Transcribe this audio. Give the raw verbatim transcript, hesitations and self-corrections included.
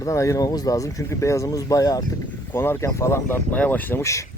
Ayırmamız lazım. Çünkü beyazımız bayağı artık konarken falan da atmaya başlamış.